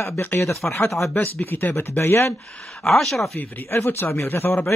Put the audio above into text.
بقيادة فرحات عباس بكتابة بيان 10 فيفري 1943.